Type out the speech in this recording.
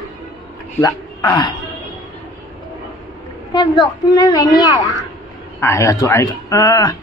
ला। मैं ब्लॉग में मैं नहीं आ रहा। आएगा तो आएगा।